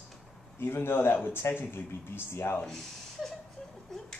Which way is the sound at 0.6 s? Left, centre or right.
Left.